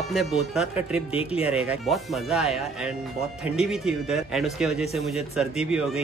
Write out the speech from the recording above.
आपने भूतनाथ का ट्रिप देख लिया रहेगा, बहुत मजा आया एंड बहुत ठंडी भी थी उधर एंड उसके वजह से मुझे सर्दी भी हो गई।